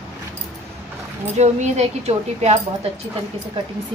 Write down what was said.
मुझे उम्मीद है कि चोटी पे आप बहुत अच्छी तरीके से कटिंग सीख।